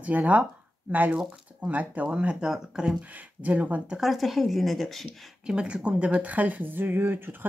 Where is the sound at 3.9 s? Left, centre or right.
Centre.